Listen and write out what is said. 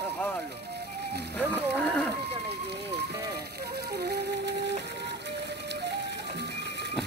광한루. 여기가 오래되잖아 이게. 네.